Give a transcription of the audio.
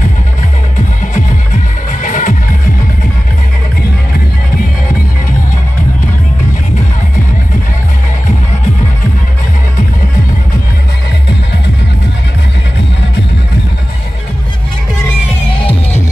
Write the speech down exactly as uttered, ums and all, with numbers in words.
(no speech)